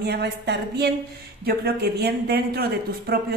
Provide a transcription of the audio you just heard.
Va a estar bien, yo creo que bien dentro de tus propios